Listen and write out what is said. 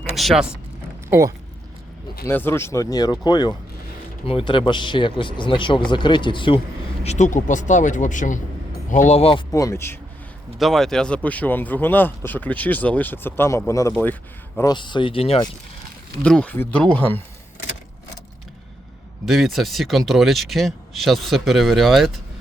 Щас. О! Незручно однією рукою. Ну і треба ще якось значок закрити, цю штуку поставити. В общем, голова в поміч. Давайте я запущу вам двигуна, то що ключі ж залишаться там, або треба було їх розсоєдиняти друг від друга. Дивіться, всі контролечки. Зараз все перевіряє.